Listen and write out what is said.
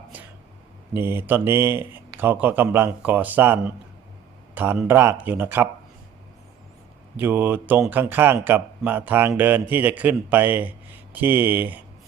นี่ต้นนี้เขาก็กำลังก่อสร้าง ฐานรากอยู่นะครับ อยู่ตรงข้างๆกับมาทางเดินที่จะขึ้นไปที่